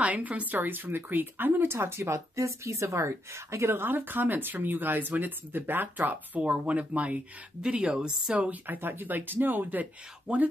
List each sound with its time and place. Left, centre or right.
0.0 s a woman's voice: right
2.1 s a woman's voice: right
6.4 s speech: right
7.6 s speech: centre
8.5 s speech: right
10.3 s speech: right